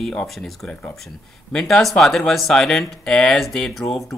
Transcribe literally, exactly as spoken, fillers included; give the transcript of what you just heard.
Option is correct option. Minta's father was silent as they drove.